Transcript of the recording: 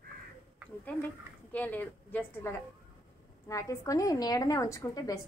అంతే అండి, ఇంకేం లేదు. జస్ట్ ఇలాగా నాటేసుకొని నీడనే ఉంచుకుంటే బెస్ట్.